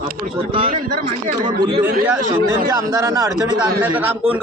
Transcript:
आपण स्वतः स्पीकरवर बोलले होते. शिंदेच्या आमदारांना अडचणीत आणण्याचं काम कोण?